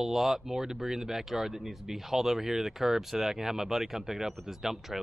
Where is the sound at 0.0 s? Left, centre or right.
Centre.